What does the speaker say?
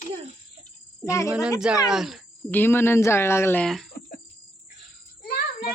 घे म्हणून जाळ, घे म्हणून जाळ लागलाय.